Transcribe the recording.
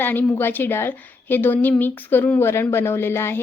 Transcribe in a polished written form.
आणि मुगाची डाळ हे दोन्ही मिक्स करून वरण बनवलेलं आहे.